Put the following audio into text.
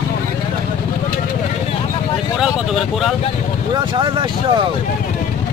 Coral কত করে? Coral coral 450।